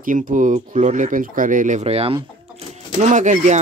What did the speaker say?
Timp culorile pentru care le vroiam. Nu mă gândeam.